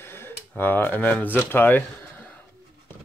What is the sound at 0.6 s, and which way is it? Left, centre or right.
Speech, left.